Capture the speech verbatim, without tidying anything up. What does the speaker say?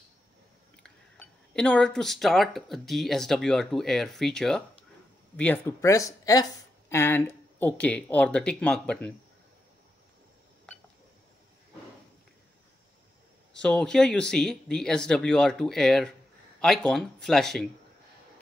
In order to start the S W R two Air feature, we have to press F and OK or the tick mark button. So here you see the S W R two Air icon flashing.